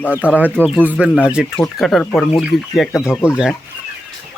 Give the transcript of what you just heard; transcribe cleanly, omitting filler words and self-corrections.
তারা হয়তো বুঝবেন না যে ঠোঁট কাটার পর মুরগির কি একটা ধকল যায়।